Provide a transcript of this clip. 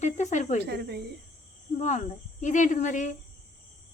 సరిపోయింది. సరిపోయింది. బాగుంది. ఇదేంటిది మరి?